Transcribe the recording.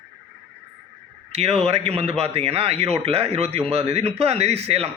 இரவு வரைக்கும் வந்து பார்த்தீங்கன்னா ஈரோட்டில் 29ஆம் தேதி, 30ஆம் தேதி சேலம்.